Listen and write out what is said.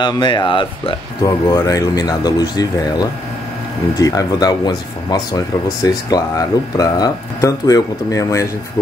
Ameaça. Tô agora iluminada à luz de vela. Aí vou dar algumas informações pra vocês, claro, pra tanto eu quanto minha mãe, a gente ficou